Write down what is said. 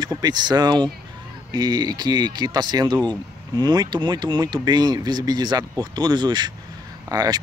Competição e que está sendo muito, muito, muito bem visibilizado por todas as